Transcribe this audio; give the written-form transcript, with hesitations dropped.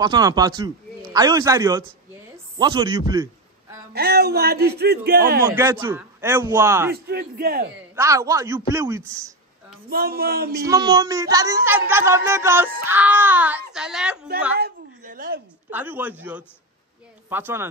Part 1 and part 2. Yes. Are you inside the hut? Yes. What role do you play? Ewa, the street girl. Omo ghetto. Ewa. The street girl. Ah, what you play with? Small mommy. Small mommy. That is inside the guys of Lagos. Ah, celeb. Celeb. Celeb. Have you watched the hut? Yes. Part 1 and